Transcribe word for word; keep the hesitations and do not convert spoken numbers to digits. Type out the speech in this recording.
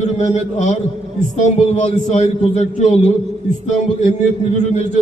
Mehmet Ağar, İstanbul Valisi Hayri Kozakçıoğlu, İstanbul Emniyet Müdürü Necdet